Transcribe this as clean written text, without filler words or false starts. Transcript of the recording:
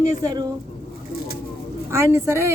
చేశారు ఆయన్ని? సరే.